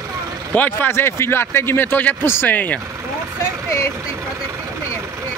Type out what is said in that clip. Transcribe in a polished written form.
Pode fazer, filho, o atendimento hoje é por senha. Com certeza, tem que fazer filho mesmo.